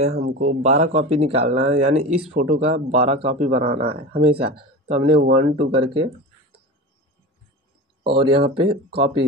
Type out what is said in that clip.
हमको 12 कॉपी निकालना है, यानी इस फोटो का 12 कॉपी बनाना है हमेशा। तो हमने 1 2 करके और यहाँ पे कॉपी।